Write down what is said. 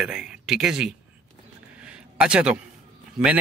रहें, ठीक है जी। अच्छा, तो मैंने।